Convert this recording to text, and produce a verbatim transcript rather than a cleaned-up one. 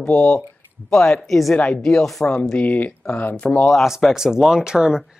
But is it ideal from the um, from all aspects of long-term?